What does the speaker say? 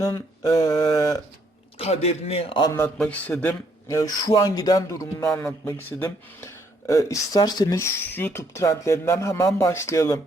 Kaderini anlatmak istedim. Şu an giden durumunu anlatmak istedim. İsterseniz YouTube trendlerinden hemen başlayalım.